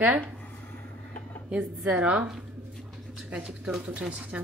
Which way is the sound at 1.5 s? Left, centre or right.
Centre.